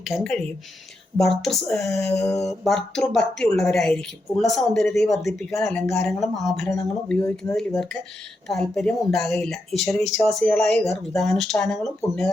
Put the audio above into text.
കഴിയും. ഭർതൃഭക്തിയുള്ളവരായിരിക്കും. ഉള്ള സൗന്ദര്യത്തെ വർദ്ധിപ്പിക്കുവാൻ അലങ്കാരങ്ങളും ആഭരണങ്ങളും ഉപയോഗിക്കുന്നതിൽ ഇവർക്ക് താല്പര്യം ഉണ്ടാകയില്ല. ഈശ്വരവിശ്വാസികളായ ഇവർ വ്രതാനുഷ്ഠാനങ്ങളും പുണ്യ.